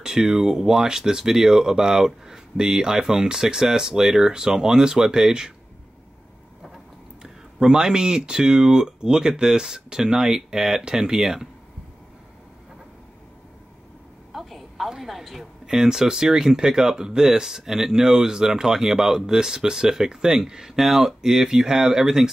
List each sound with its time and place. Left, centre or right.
0.0 s speech: centre
7.5 s speech: centre
14.3 s a sound: centre
15.6 s speech: centre